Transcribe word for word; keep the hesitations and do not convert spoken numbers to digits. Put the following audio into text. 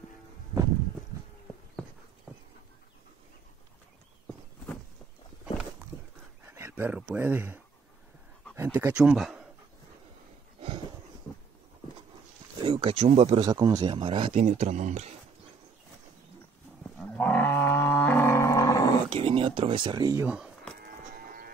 Ni el perro puede. Vente, cachumba. Yo digo cachumba, pero ¿sabe cómo se llamará? Tiene otro nombre. Oh, aquí viene otro becerrillo.